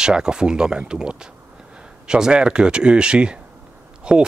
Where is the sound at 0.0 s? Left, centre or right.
Centre.